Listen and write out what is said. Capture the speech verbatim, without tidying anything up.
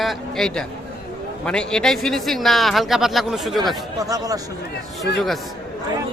এইটা মানে এটাই ফিনিশিং না হালকা পাতলা কোনো সুযোগ আছে? কথা বলার সুযোগ আছে। সুযোগ আছে।